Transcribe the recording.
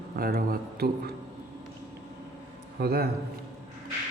60, ಹೌದಾ?